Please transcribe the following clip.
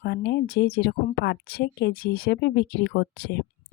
যে যেরকম পারছে কেজি হিসেবে বিক্রি করছে।